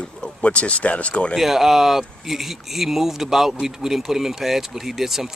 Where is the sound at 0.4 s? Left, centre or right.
Left.